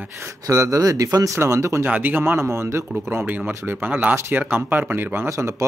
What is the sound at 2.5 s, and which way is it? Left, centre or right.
Speech, right.